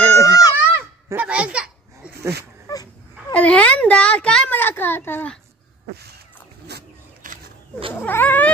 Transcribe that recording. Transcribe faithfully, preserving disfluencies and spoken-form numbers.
अरे हेंदा काय मजा करता।